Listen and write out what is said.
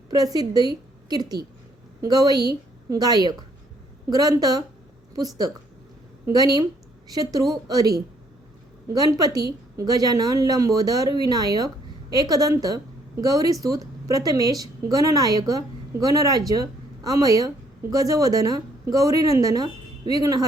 प्रसिद्धी कीर्ती. गवई गायक. ग्रंथ पुस्तक. गनिम शत्रू अरी. गणपती गजानन लंबोदर विनायक एकदंत गौरीसुत प्रथमेश गणनायक गणराज्य अमय गजवदन गौरीनंदन विघ्नहर्ता.